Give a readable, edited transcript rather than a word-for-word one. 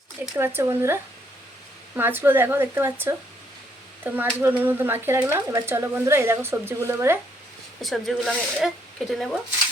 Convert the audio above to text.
দেখতে পাচ্ছ বন্ধুরা মাছগুলো দেখো, দেখতে পাচ্ছ তো মাছগুলো নুন হলুদ মাখিয়ে রাখলাম। এবার চলো বন্ধুরা, এই দেখো সবজিগুলো, এবারে এই সবজিগুলো আমি এবারে কেটে নেব।